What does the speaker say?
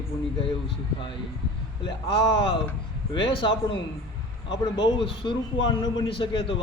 પુની ગયું સુખાઈ. એટલે આ વેશ આપણું, આપણે બહુ સ્વરૂપવાન ન બની શકે તો.